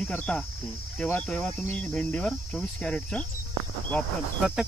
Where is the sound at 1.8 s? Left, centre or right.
Centre.